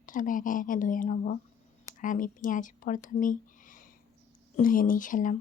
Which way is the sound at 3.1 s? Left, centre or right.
Left.